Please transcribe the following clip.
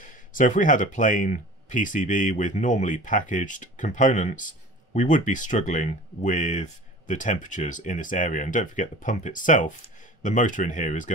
So if we had a plain PCB with normally packaged components, we would be struggling with the temperatures in this area. And don't forget the pump itself, the motor in here is going